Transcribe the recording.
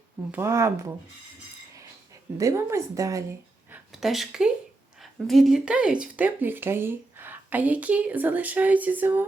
Бабу. Дивимось далі. Пташки відлітають в теплі краї, а які залишаються зимувати.